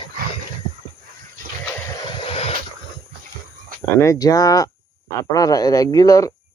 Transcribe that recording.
અને જ્યાં આપણા રેગ્યુલર.